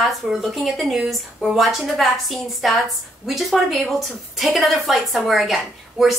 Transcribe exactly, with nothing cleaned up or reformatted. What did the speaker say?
We're looking at the news, we're watching the vaccine stats. We just want to be able to take another flight somewhere again. We're